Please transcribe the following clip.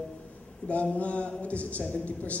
Diba, mga, what is it, 70%?